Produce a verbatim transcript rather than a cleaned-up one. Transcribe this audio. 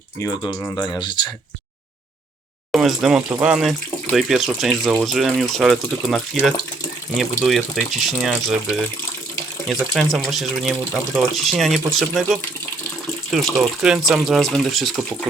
Miłego oglądania życzę. Jest zdemontowany. Tutaj pierwszą część założyłem już, ale to tylko na chwilę. Nie buduję tutaj ciśnienia, żeby... Nie zakręcam właśnie, żeby nie nabudować ciśnienia niepotrzebnego. Tu już to odkręcam, zaraz będę wszystko po kolei.